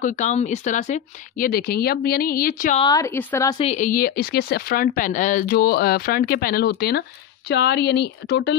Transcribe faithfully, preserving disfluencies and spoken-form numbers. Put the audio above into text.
कोई कम, इस तरह से। ये देखें, ये अब यानी ये चार इस तरह से ये इसके फ्रंट पैन जो फ्रंट के पैनल होते हैं ना, चार, यानी टोटल।